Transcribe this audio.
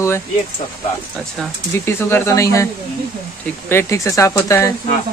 हुए? एक सप्ताह। अच्छा, बीपी शुगर तो नहीं है? ठीक, पेट ठीक से साफ होता है? हाँ।